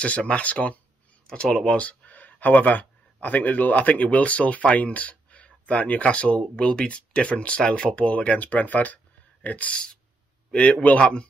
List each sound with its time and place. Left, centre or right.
0.0 s speech: left
1.9 s speech: left